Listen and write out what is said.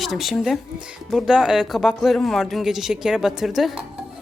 Şimdi burada kabaklarım var. Dün gece şekere batırdı.